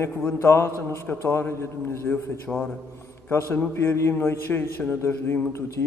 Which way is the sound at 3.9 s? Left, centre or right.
Left.